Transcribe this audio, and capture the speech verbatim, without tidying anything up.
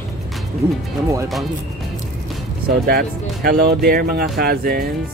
Namual pa. So that's, hello there mga cousins.